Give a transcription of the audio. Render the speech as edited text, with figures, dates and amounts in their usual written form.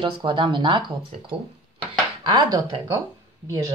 Rozkładamy na kocyku, a do tego bierzemy.